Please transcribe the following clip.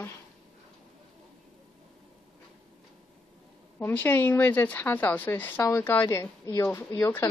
我们现在因为在擦澡，所以稍微高一点，有可能。